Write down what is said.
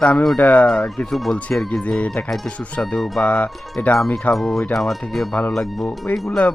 তা আমি ওটা কিছু বলছি আর কি, যে এটা খাইতে সুস্বাদু বা এটা আমি খাবো, এটা আমার থেকে ভালো লাগবো, ওইগুলা।